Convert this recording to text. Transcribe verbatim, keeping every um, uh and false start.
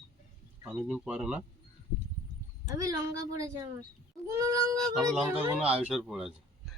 অনেকদিন পরে না। আমি লঙ্কা পড়েছে আমার, কোনো লঙ্কা। সব লঙ্কাগুলো আয়ুষের পড়েছে।